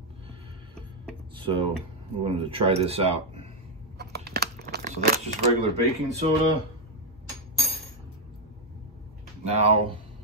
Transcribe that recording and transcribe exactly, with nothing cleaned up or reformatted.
So we wanted to try this out. So that's just regular baking soda. Now